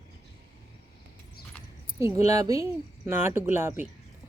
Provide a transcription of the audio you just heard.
ఈ గులాబీ నాటు గులాబీ.